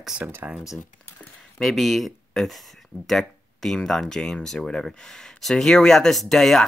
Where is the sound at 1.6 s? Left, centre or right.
Centre.